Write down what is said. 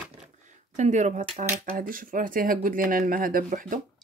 تنديرو بهاد الطريقة هذه. شوفوا راه تيهقد لينا الماء هذا بوحدو.